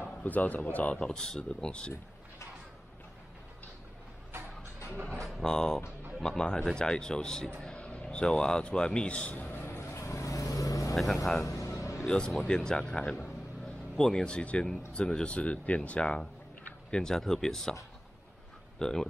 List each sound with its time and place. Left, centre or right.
0.0 s a sound: left
0.6 s speech: left
0.9 s speech: centre
5.2 s speech: centre
7.6 s a sound: centre; by 11.0 s left
11.4 s music: left
12.1 s speech: centre
18.8 s speech: centre